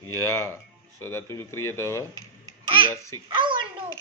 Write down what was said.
Yeah, so that will create our, we are sick. I want to.